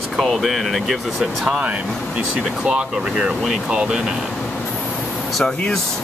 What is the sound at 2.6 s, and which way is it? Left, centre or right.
Speech, centre.